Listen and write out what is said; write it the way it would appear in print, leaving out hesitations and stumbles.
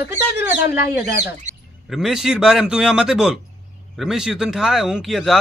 कितना दिन में थाने लाहिया जाता? रमेशी रे बारे में तू यहाँ मत बोल। रमेशी तने ठा है, हूँ किया जा।